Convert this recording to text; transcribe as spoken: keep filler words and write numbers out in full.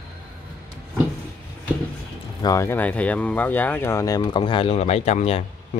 Rồi cái này thì em báo giá cho anh em công khai luôn là bảy trăm nha.